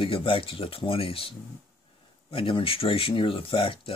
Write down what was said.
To go back to the 20s. By demonstration here, the fact.